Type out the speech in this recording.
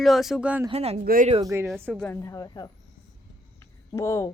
સુગંધ હે ને, ગર્યો ગર્યો સુગંધ આવે હાવ બહુ.